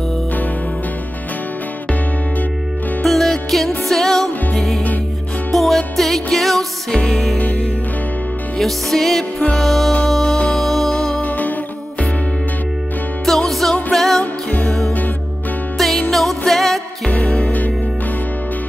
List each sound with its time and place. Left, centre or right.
3.0 s music: centre
8.5 s music: centre
11.1 s music: left
13.2 s music: centre
14.2 s music: left
16.1 s music: centre
17.2 s music: centre
17.5 s music: left